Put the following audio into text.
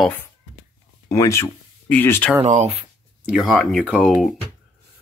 Off. Once you just turn off your hot and your cold.